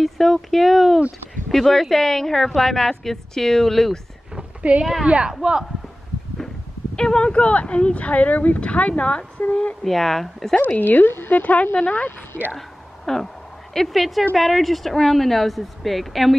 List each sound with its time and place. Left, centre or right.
0.0 s a woman's voice: centre
4.7 s a woman's voice: right
7.0 s speech: left
9.8 s a woman's voice: centre
10.8 s speech: left
11.2 s speech: left
12.5 s a sound: centre
13.7 s speech: centre